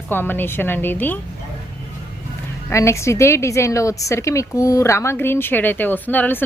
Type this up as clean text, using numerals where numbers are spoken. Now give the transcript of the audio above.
Combination అండి ఇది. And next ఇదే డిజైన్లో వచ్చేసరికి మీకు రామా గ్రీన్ షేడ్ అయితే వస్తుంది. అసలు.